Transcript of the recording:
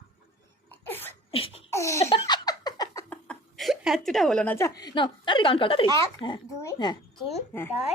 হ্যাঁচুটা হলো না, যা নাও, তাড়াতাড়ি কাউন্ট কর, তাড়াতাড়ি। 1, 2, 3, 4।